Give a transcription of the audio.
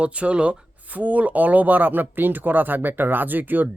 হচ্ছে হলো ফুল all over আপনার প্রিন্ট করা থাকবে একটা রাজকীয়।